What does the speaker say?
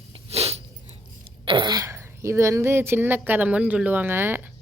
இது வந்து சின்ன கதம்பன்னு சொல்லுவாங்க.